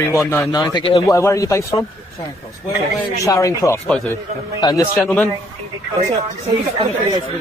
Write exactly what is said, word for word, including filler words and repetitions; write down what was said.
One nine nine. Thank you. And where are you based from? Charing Cross. Where, where Charing Cross, both of you. And this gentleman? So, so he's unaffiliated.